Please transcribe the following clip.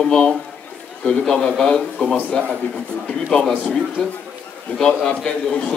Moment que le carnaval commença à débuter. Puis par la suite, après l'éruption.